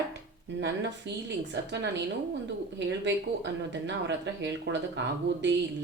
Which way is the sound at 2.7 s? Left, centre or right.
Right.